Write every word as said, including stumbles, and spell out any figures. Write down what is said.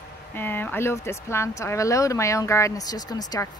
Um, I love this plant. I have a load in my own garden. It's just gonna start